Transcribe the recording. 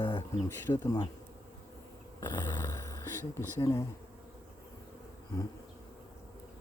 그놈 싫어더만. 세긴 세네. 응?